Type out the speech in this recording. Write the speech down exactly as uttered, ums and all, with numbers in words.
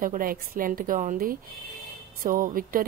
కూడా ఎక్సలెంట్గా ఉంది. So Victoria.